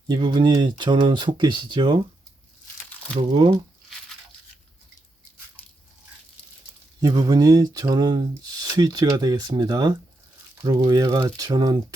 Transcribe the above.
이 부분이 전원 소켓이죠. 그리고 이 부분이 전원 스위치가 되겠습니다. 그리고 얘가 전원